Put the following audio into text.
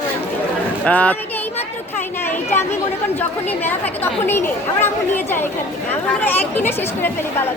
আমি এটা এইমাত্র খাই না, এটা আমি মনে করেন যখনই মেলা থাকে তখনই নেই, আমার আম্মু নিয়ে যায় এখান থেকে। আমি মনে করেন একদিনে শেষ করে ফেলি বালা।